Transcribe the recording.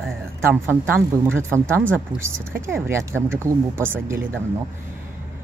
Там фонтан был, может, фонтан запустят. Хотя вряд ли, там уже клумбу посадили давно.